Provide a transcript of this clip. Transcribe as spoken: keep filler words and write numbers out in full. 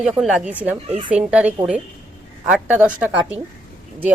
যখন লাগিয়েছিলাম এই সেন্টারে করে আটটা দশটা কাটিং যে।